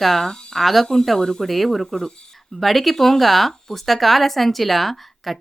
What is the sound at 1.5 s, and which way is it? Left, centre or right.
Speech, centre.